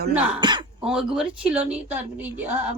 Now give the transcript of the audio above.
না, একবারে ছিল নি। তারপরে।